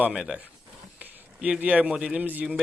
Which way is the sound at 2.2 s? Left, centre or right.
Right.